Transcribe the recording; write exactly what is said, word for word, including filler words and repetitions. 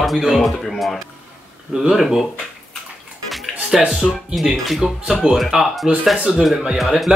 Morbido. È molto più morbido. L'odore, boh. Stesso, identico sapore. Ha lo stesso odore del maiale. La